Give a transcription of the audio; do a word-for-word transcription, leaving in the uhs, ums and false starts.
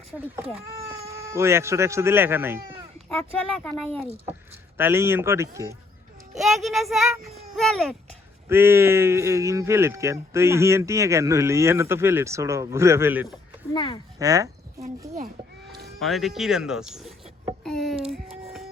একশো টিকা। ওই একশো একশো দিলে লেখা নাই। একশো লেখা নাই আরি। তাহলে ইয়েন কটিকে? এ কিনেছে প্লেট। তো ইন ফেলেট কেন? তো ইয়েন টিয়ে কেন নইলে? ইয়েন তো ফেলেট ছোট ঘুরে ফেলেট। না। হ্যাঁ। এনটিয়ে। মানে এটা কি রেন দশ? এ।